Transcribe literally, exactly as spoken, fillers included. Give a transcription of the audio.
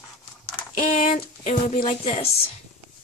And it will be like this.